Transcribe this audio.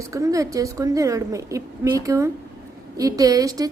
Cut చేసుకుని తినడమే. మీకు ఈ టేస్ట్.